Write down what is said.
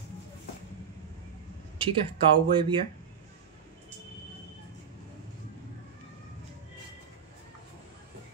ठीक है, काउबॉय भी है।